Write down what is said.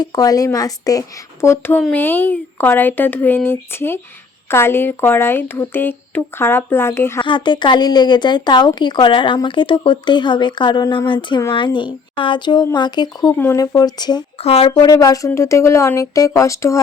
কলে মাজতে। প্রথমেই কড়াইটা ধুয়ে নিচ্ছি। কালির কড়াই ধুতে একটু খারাপ লাগে, হাতে কালি লেগে যায়, তাও কি করার, আমাকে তো করতেই হবে, কারণ আমার যে মা নেই। আজও মাকে খুব মনে পড়ছে। খাওয়ার পরে বাসন ধুতে গেলে অনেকটাই কষ্ট হয়।